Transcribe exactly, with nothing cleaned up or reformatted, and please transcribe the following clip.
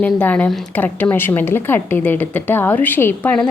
എന്താണ്, correct മെഷർമെൻറ്റിൽ cut ചെയ്തെടുത്തിട്ട് ആ ഒരു ഷേപ്പാണ്.